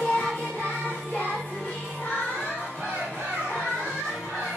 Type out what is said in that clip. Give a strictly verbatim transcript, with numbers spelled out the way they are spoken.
夏休み。